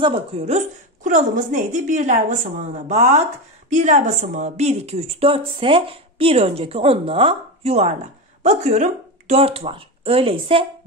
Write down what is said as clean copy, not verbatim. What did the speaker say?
Bakıyoruz. Kuralımız neydi? Birler basamağına bak. Birler basamağı 1, 2, 3, 4 ise bir önceki onluğa yuvarla. Bakıyorum 4 var. Öyleyse